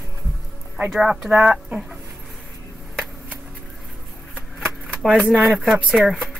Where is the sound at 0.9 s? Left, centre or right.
Centre.